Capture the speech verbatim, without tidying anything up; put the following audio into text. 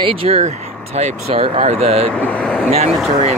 Major types are, are the mandatory.